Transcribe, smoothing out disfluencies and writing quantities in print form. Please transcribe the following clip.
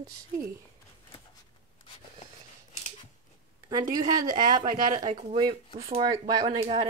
Let's see. I do have the app. I got it like way before, right when I got